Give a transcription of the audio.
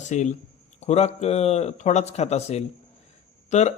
असेल, खुराक थोडाच खात असेल तर.